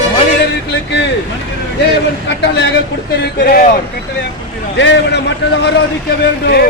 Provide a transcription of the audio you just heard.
மனிதர்களுக்கு தேவன் கட்டளையாக கொடுத்திருக்கிறார். தேவனை மட்டும் ஆராதிக்க வேண்டும்.